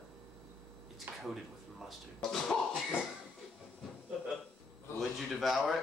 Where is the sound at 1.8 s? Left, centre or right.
Centre.